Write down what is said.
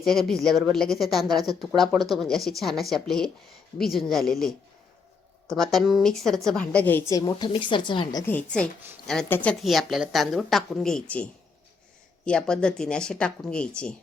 भिजल्याबरोबर लगेच त्या तांदळाचा तुकडा पडतो, म्हणजे असे छान असे आपले हे भिजून झालेले. तर मग आता मिक्सरचं भांडं घ्यायचं आहे, मोठं मिक्सरचं भांडं घ्यायचं आहे आणि त्याच्यात हे आपल्याला तांदूळ टाकून घ्यायचे. या पद्धतीने असे टाकून घ्यायचे.